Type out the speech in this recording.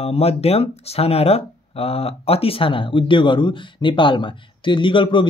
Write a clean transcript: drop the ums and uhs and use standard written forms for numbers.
मध्यम, साना र अति साना उद्योगहरू नेपालमा त्यो लिगल।